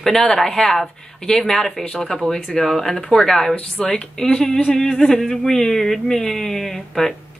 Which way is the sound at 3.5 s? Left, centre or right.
Left.